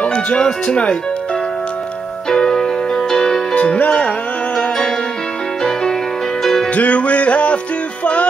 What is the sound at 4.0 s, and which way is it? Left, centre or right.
Music, left.